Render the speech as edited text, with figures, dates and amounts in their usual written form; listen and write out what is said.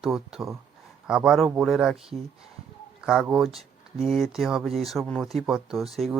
তথ্য। আবারও বলে রাখি, কাগজ নিয়ে যেতে হবে যেসব নথিপত্র সেগুলো।